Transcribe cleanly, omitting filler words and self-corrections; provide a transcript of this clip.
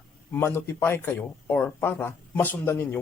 Ma-notify kayo or para masundan ninyo.